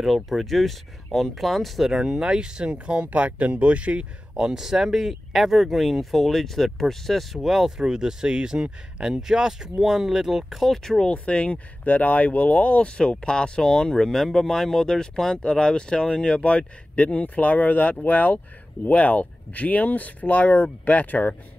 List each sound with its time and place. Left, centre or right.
0.0 s speech: centre
1.9 s speech: centre; by 4.0 s right
4.4 s speech: centre
11.1 s speech: left
11.8 s speech: left